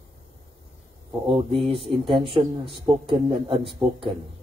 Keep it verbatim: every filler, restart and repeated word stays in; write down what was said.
For all these intentions, spoken and unspoken.